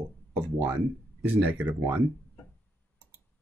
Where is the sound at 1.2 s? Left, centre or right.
Right.